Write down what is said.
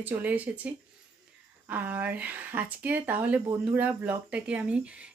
চলে এসেছি। আর আজকে তাহলে বন্ধুরা ব্লগটাকে আমি